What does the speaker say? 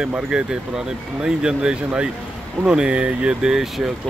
मर गए थे, पुराने नई जनरेशन आई, उन्होंने ये देश को।